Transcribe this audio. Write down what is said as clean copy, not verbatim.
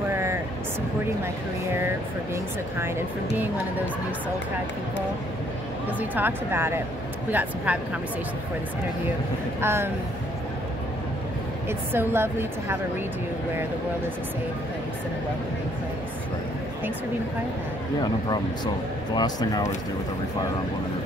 For supporting my career, for being so kind, and for being one of those new Soul Tribe people. Because we talked about it. We got some private conversation before this interview. It's so lovely to have a redo where the world is a safe place and a welcoming place. Right. Thanks for being a part of that. Yeah, no problem. So the last thing I always do with every Firearms Women.